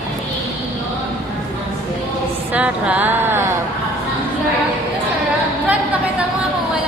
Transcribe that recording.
Sarap. Sarap na sarap. Fran, pakita mo nga kung wala.